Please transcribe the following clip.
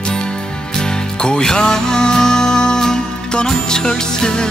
고향 떠난 철새.